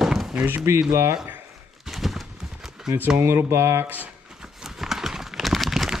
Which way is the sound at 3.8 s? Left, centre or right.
Right.